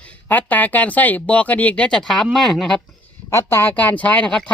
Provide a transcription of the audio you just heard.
อัตราการใช้บอกกันอีกเดี๋ยวจะถามมานะครับ อัตราการใช้นะครับ